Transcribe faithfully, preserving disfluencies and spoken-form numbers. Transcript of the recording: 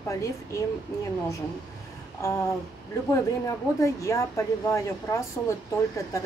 Полив им не нужен. В любое время года я поливаю крассулы только